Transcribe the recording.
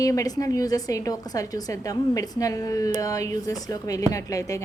Medicinal uses ఏంటో ఒకసారి చూసేద్దాం. మెడిసినల్ యూజెస్లోకి వెళ్ళినట్లయితే.